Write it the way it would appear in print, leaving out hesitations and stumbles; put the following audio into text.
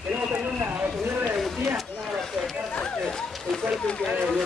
Tenemos también a Otoniel Lucía, una de las cartas del cuerpo que.